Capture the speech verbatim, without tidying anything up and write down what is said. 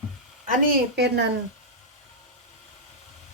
อันนี้เป็นอัน